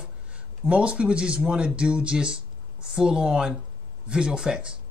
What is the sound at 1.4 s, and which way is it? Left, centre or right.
Speech, centre.